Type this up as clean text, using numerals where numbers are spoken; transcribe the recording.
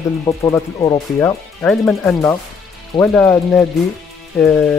البطولات الأوروبية، علما أن ولا نادي.